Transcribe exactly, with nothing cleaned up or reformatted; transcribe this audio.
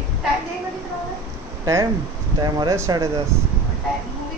Time देख लो कितना हो रहा है। टाइम टाइम हो रहा है साढ़े दस। टाइम।